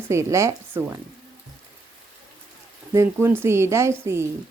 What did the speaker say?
เศษและส่วน1คูณ4ได้4